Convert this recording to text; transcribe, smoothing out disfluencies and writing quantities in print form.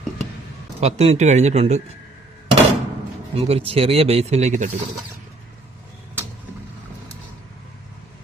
10 minute കഴിഞ്ഞിട്ടുണ്ട്. നമുക്കൊരു ചെറിയ ബേസിനിലേക്ക് തട്ടി കൊടുക്കാം.